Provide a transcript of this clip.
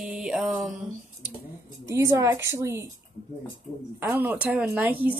These are actually, I don't know what type of Nikes.